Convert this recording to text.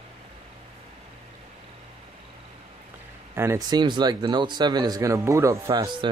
And it seems like the Note 7 is going to boot up faster.